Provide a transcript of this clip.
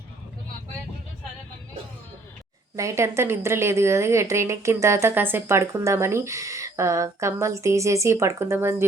Night అంతా నిద్ర లేదు కదా, ఇక ట్రైన్ ఎక్కిన తర్వాత కాసేపు పడుకుందామని కమ్మలు తీసేసి పడుకుందామని.